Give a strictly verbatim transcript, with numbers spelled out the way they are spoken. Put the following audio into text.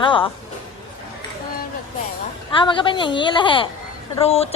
แล้วเหรอ เออแปลกๆวะ อ้าวมันก็เป็นอย่างนี้แหละ รู